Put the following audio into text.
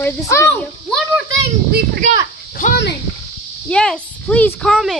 This video. One more thing we forgot. Comment. Yes, please comment.